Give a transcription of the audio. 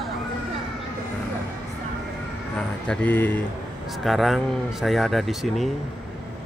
Nah, jadi sekarang saya ada di sini.